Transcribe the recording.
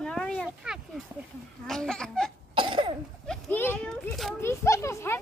Ik ga die sticker houden. Die stickers heb.